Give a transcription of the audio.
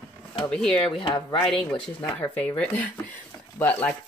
Over here we have writing, which is not her favorite, but like